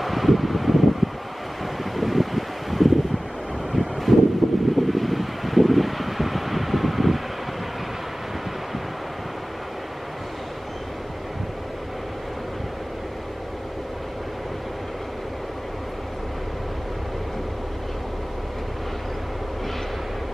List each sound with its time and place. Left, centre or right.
0.0 s a sound: centre
2.0 s wind: centre
3.7 s vehicle: centre
4.4 s vehicle: centre